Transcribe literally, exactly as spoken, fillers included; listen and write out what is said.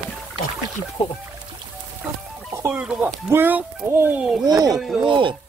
어, 깊어. 어, 이거 봐. 뭐예요? 오, 오, 갈겨니요. 오.